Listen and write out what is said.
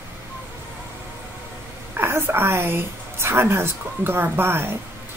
As time has gone by,